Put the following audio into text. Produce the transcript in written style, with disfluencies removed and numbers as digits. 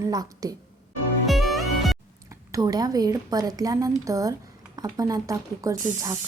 लागते. थोड्या वेळ परतल्यानंतर आपण आता कुकरचं झाकण.